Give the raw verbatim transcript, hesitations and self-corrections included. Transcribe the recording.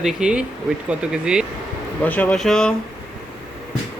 দেখি ওয়েট কত কেজি। বসো বসো।